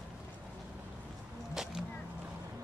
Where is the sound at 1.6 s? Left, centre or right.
Centre.